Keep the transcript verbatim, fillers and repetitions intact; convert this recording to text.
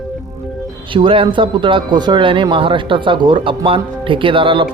शिवरायांचा पुतळा कोसळल्याने महाराष्ट्राचा घोर अपमान, ठेकेदाराला.